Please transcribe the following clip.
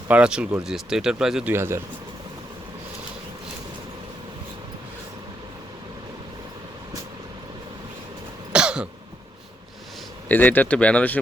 পাড়াচুল gorgeous. তো এটার প্রাইসও 2000। এই যে এটা একটা বেনারসির।